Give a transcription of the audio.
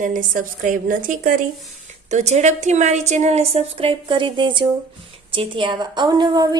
ચેનલને સબસ્ક્રાઈબ નથી કરી તો ઝડપથી મારી ચેનલને સબસ્ક્રાઈબ કરી દેજો, જેથી આવા અવનવા.